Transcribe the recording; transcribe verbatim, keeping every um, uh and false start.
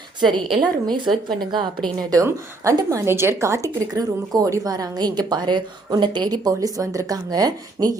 சரி எல்லாருமே சர்ச் பண்ணுங்க அப்படின்னதும் அந்த மேனேஜர் கார்த்திக் இருக்கிற ரூமுக்கு ஓடி வராங்க. இங்கே பாரு, உன்னை தேடி போலீஸ் வந்திருக்காங்க, நீ.